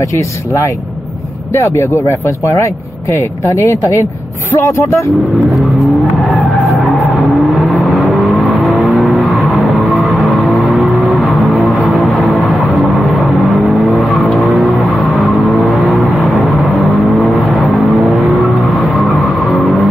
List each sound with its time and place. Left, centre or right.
1.5 s speech: left
4.6 s speech: left
5.5 s vehicle: centre
10.8 s music: centre